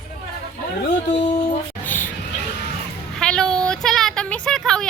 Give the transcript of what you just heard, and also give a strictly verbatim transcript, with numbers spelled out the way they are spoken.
Hello, चला आता मिसळ खाऊया.